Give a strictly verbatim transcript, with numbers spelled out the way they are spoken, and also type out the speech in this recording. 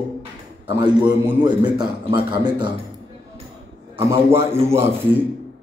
A máa yọ ọmọ inú ẹ̀ mẹ́ta, a máa kà mẹ́ta. A máa wá irun àfín.